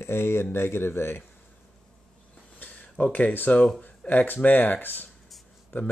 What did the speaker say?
A and negative A. Okay, so Xmax, the